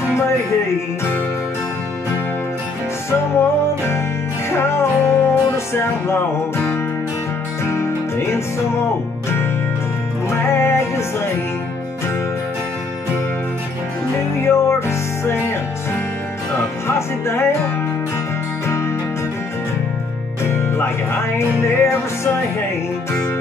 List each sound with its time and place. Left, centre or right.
3.1 s music: left
10.3 s music: left
14.4 s music: left
16.8 s music: left
20.4 s music: left